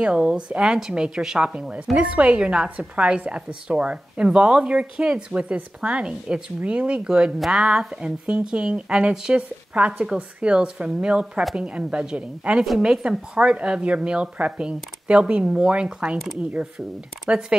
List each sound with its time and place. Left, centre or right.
0.0 s a woman's voice: centre
17.3 s a woman's voice: centre